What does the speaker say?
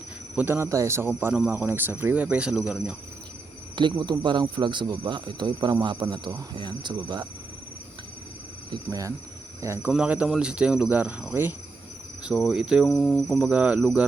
Punta na tayo sa kung paano makakonect sa free wifi sa lugar nyo. Click mo itong parang flag sa baba. Ito yung parang mapa na to. Ayan, sa baba. Click mo yan. Ayan, kung makita mo ito yung lugar, okay? So, ito yung kumbaga lugar.